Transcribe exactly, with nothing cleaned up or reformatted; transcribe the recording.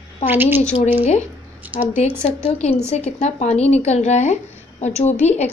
पानी निचोड़ेंगे। आप देख सकते हो कि इनसे कितना पानी निकल रहा है और जो भी।